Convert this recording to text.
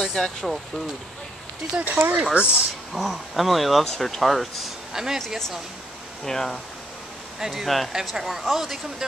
Like actual food. These are tarts. Tarts? Oh, Emily loves her tarts. I might have to get some. Yeah. I do. Okay. I have tart warmer. Oh, they come. They're